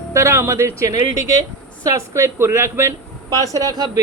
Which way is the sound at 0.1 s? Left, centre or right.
Right.